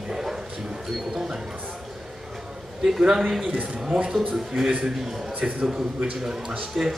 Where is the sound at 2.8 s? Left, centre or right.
Centre.